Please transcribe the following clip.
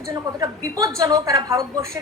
জন্য কতটা বিপজ্জনক, তারা ভারতবর্ষের।